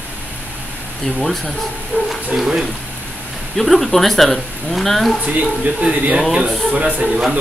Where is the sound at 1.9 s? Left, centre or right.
Right.